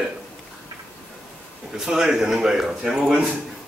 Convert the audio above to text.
그 소설이 되는 거예요. 제목은.